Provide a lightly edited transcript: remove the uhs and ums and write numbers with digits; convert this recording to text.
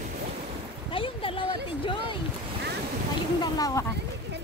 Kayong dalawa, Ti Joy. Kayong dalawa.